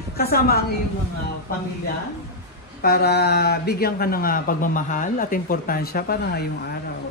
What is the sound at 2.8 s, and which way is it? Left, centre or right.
Speech, left.